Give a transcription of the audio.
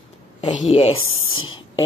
RS.